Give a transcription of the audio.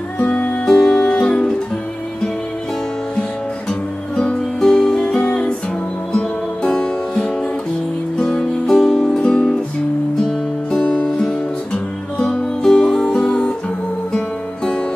그 어디에서 날 기다리는지 둘러보아도.